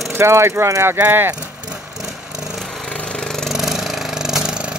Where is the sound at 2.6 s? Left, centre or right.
Centre.